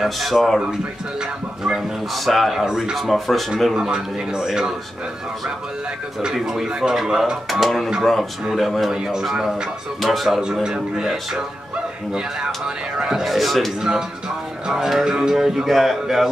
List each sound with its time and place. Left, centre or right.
0.0 s speech: centre
2.2 s speech: centre
3.3 s speech: centre
3.9 s speech: centre
6.3 s speech: centre
10.4 s speech: centre
13.2 s speech: centre
14.7 s speech: centre
15.0 s music: centre
15.3 s speech: centre